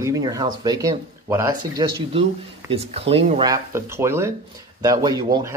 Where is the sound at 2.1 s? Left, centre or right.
Right.